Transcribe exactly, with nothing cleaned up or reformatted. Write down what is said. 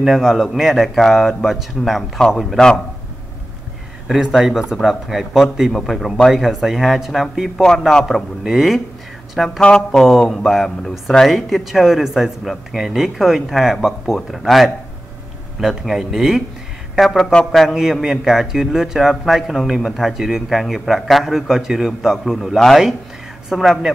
នឹងលោកអ្នកដែលកើតបើឆ្នាំថោះវិញម្ដង។ រាសីបើសម្រាប់ថ្ងៃពុធទីម្ភៃប្រាំបីខែសីហាឆ្នាំពីរពាន់ដប់ប្រាំបួននេះ ឆ្នាំថោះពងបាទមនុស្សស្រីទៀតឈើរាសីសម្រាប់ថ្ងៃនេះឃើញថាបើខ្ពស់ត្រដែត។ នៅថ្ងៃនេះការប្រកបការងារមានការជឿនលឿនច្រើនផ្នែក ក្នុងនេះមិនថាជារឿងការងារប្រាក់កាសឬក៏ជារឿងផ្ទាល់ខ្លួននោះឡើយ។ សម្រាប់អ្នក